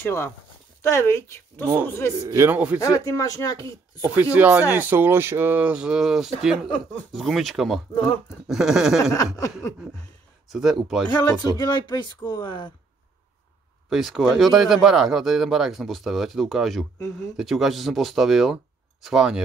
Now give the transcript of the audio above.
To je, viď? To No, jsou zvěsti. Jenom Hele, ty máš nějaký suchý oficiální ruce. Soulož s tím, s gumičkama. No. Co to je uplajč? Hele, co dělají pejskové? Pejskové. Jo, tady ten barák, hele, tady ten barák jsem postavil, já ti to ukážu. Teď ti ukážu, co jsem postavil. Schválně.